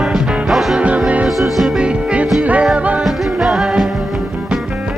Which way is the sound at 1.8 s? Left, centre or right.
Centre.